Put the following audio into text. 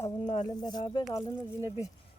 Bunlarla beraber alınır yine bir.